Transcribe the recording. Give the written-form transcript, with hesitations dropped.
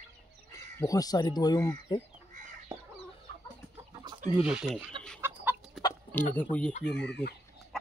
बहुत सारी दवाइयों पे यूज होते हैं। ये देखो ये मुर्गे।